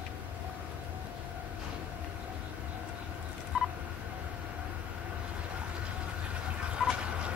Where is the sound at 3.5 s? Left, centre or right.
Centre.